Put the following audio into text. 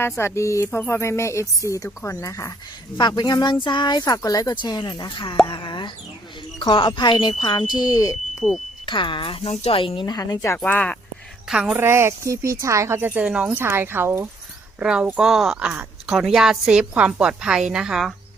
สวัสดีพ่อพ่อแม่แม่ FC ทุกคนนะคะ ฝากเป็นกำลังใจฝากกดไลค์กดแชร์หน่อยนะคะ ขออภัยในความที่ผูกขาน้องจอยอย่างนี้นะคะ เนื่องจากว่าครั้งแรกที่พี่ชายเขาจะเจอน้องชายเขา เราก็ขออนุญาต save ความปลอดภัยนะคะ